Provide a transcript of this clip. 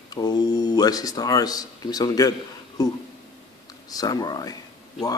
Oh, I see stars. Give me something good. Who? Samurai.